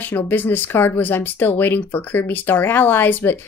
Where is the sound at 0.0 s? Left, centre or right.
Left.